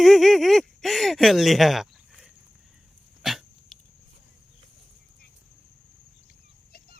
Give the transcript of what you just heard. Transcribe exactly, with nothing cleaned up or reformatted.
เลีย.